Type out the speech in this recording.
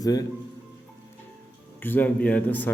Güzel bir yerde.